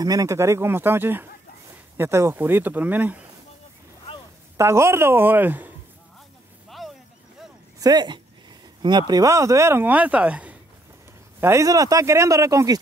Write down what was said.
Miren Cacarico cómo está, muchachos. Ya está oscurito, pero miren. Está gordo, Joel. Sí. En el privado estuvieron con esta. Ahí se lo está queriendo reconquistar.